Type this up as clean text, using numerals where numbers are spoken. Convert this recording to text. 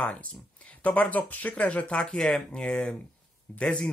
To bardzo przykre, że takie